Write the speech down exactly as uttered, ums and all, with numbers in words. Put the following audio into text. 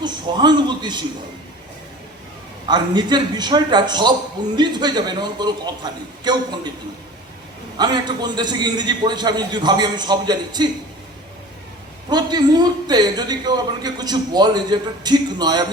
সহানুভূতিশীল হবে। আর নিজের বিষয়টা সব পণ্ডিত হয়ে যাবে এমন কোনো কথা নেই, কেউ পণ্ডিত নয়। আমি একটা কোন দেশে গিয়ে ইংরেজি পড়েছি, আমি যদি ভাবি আমি সব জানি, ঠিক। প্রতি মুহূর্তে যদি কেউ আপনাকে কিছু বলে যে এটা ঠিক নয়, আপনি।